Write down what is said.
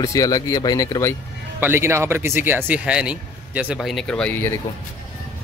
थोड़ी सी अलग ही है भाई ने करवाई, पर लेकिन यहाँ पर किसी की ऐसी है नहीं जैसे भाई ने करवाई हुई है। देखो।